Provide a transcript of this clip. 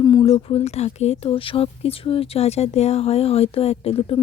মূলো ফুল থাকে। তো সব কিছু যা যা দেওয়া হয়, হয়তো একটা দুটো।